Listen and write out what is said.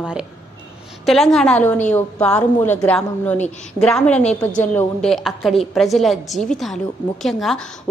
వారే. తెలంగాణలోని ఓ పారుమూల గ్రామంలోని గ్రామీణ నేపథ్యంలో ఉండే అక్కడి ప్రజల జీవితాలు, ముఖ్యంగా.